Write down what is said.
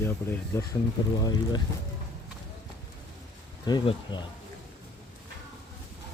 આપણે દર્શન કરવા આવ્યા છે. જય વછરાજ.